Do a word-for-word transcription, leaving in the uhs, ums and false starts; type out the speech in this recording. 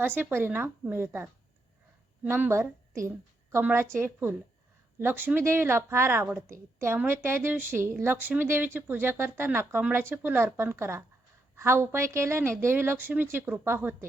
असे परिणाम मिळतात. नंबर तीन, कमळाचे फूल लक्ष्मीदेवीला फार आवडते. त्यामुळे त्या दिवशी लक्ष्मीदेवीची पूजा करताना कमळाचे फूल अर्पण करा. हा उपाय केल्याने देवी लक्ष्मीची कृपा होते.